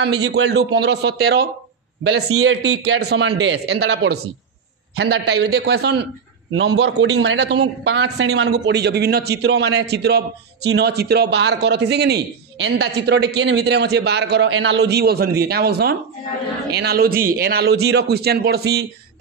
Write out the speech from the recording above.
Is equal to 1513 ବେଲେ CAT cat ସମାନ dash, ଏନ୍ତାଟା ପଡ଼ସି। ହେନ୍ତା ଟାଇପ୍‌ରେ ଦେଖ କହେସନ୍ ନମ୍ବର କୋଡିଂ ମାନେ ଏଟା ତୁମ 5 ଶ୍ରେଣୀ ମାନକୁ ପଢ଼ିଛ, ବିଭିନ୍ନ ଚିତ୍ର ମାନେ ଚିତ୍ର ଚିହ୍ନ ଚିତ୍ର ବାହାର କର ଥିସି କି ନି? ଏନ୍ତା ଚିତ୍ରଟେ କେନ୍ ଭିତରେ ଅଛେ ବାହାର କର, ଏନାଲୋଜି ବୋଲସନ୍ ଟିକେ, କାଁ ବୋଲସନ୍? ଏନାଲୋଜି। ଏନାଲୋଜିର କ୍ୱେଶ୍ଚନ୍ ପଡ଼ସି।